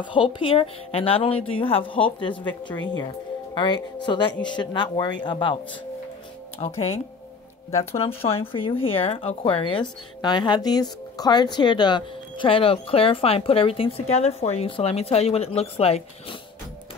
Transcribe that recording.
Hope here, and not only do you have hope, there's victory here. All right, so that you should not worry about. Okay, that's what I'm showing for you here, Aquarius. Now I have these cards here to try to clarify and put everything together for you. So let me tell you what it looks like.